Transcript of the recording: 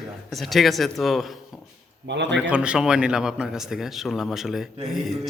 আচ্ছা ঠিক আছে, তো অনেকক্ষণ সময় নিলাম আপনার কাছ থেকে, শুনলাম আসলে।